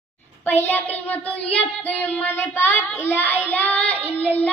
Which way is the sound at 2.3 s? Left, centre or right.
Left.